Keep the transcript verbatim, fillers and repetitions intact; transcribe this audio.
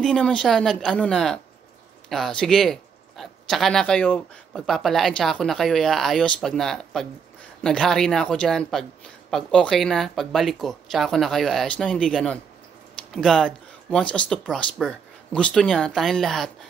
Hindi naman siya nag-ano na, ah, sige, tsaka na kayo pagpapalaan, tsaka ko na kayo iaayos pag na pag naghari na ako diyan, pag pag okay na, pagbalik ko, tsaka ko na kayo iayos. No, hindi ganon. God wants us to prosper. Gusto niya tayong lahat.